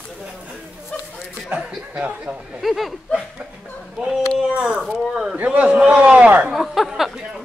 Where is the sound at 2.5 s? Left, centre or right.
Centre.